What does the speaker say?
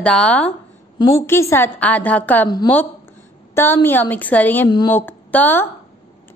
दा, मुंह के साथ आधा का मुख, त में मिक्स करेंगे मुक्त।